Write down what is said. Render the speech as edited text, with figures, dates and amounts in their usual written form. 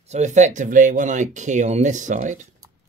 So effectively, when I key on this side,